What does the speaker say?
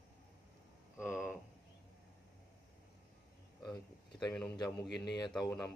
Kita minum jamu gini ya, tahu.